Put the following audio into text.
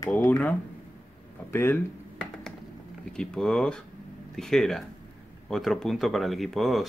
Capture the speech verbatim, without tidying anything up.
Equipo uno, papel. Equipo dos, tijera. Otro punto para el equipo dos.